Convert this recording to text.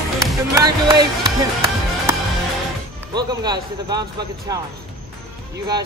Congratulations! Welcome guys to the Bounce Bucket Challenge. You guys